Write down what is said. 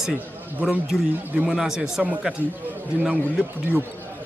Borom jur yi, di menacer sàmmkat yi, di nangu lépp di yóbbu.